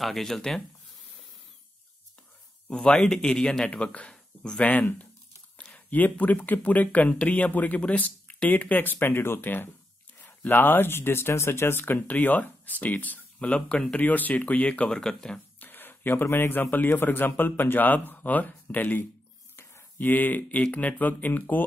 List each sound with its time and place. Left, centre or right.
0.0 s speech: centre
2.7 s speech: centre
15.0 s speech: centre
15.6 s a sound: left
16.7 s speech: left
19.5 s a sound: left
20.0 s speech: left